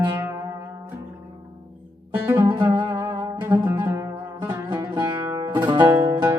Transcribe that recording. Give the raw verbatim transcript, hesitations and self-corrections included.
(no speech)